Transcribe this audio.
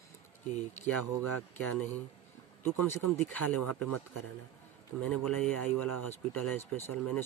कि क्या होगा क्या नहीं, तू कम से कम दिखा ले, वहाँ पे मत कराना। तो मैंने बोला ये आई वाला हॉस्पिटल है स्पेशल। मैंने।